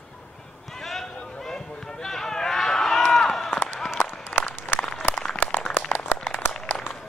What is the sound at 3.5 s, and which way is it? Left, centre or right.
Run, centre.